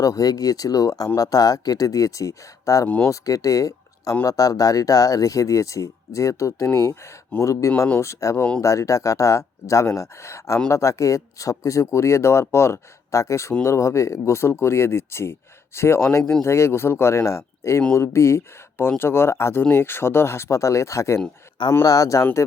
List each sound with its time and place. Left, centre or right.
0.0 s speech: left
2.8 s speech: left
3.1 s speech: left